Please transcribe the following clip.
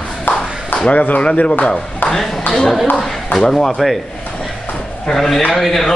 Guaga se lo el bocado. Igual como hacer.